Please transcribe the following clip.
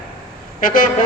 Hk'e k'o,